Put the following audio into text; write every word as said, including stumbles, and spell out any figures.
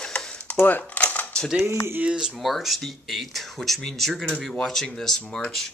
But today is March the eighth, which means you're gonna be watching this March